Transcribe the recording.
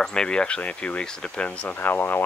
Maybe actually in a few weeks, it depends on how long I want.